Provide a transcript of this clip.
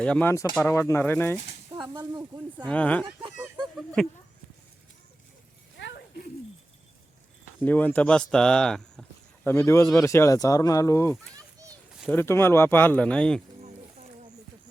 या माणसं परवडणार नाही. हा हा निवंत बसता. आम्ही दिवसभर शेळ्या चारून आलो तरी तुम्हाला वापा हल्ला नाही.